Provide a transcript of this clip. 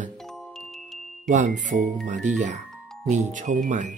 万福玛利亚，你充满。